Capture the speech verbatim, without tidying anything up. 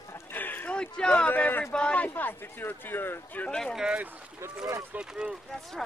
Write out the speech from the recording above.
Good job, everybody. Stick to your, to your, to your left, guys. Let the runners go through. That's right.